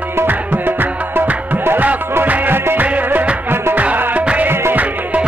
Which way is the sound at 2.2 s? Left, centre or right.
Right.